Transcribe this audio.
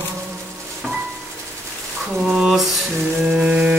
곳을.